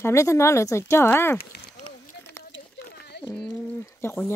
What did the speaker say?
Làm lên thân nó lỡ rồi cho á. Cho của nhà.